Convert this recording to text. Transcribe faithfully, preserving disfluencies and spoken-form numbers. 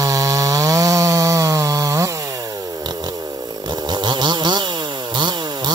(no speech)